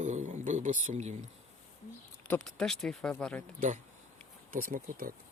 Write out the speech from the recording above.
Безсумнівно. Тобто теж твій фаворит. Да, по смаку так.